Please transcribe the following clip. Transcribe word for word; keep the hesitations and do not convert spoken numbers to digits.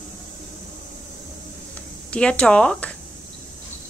Tia, talk.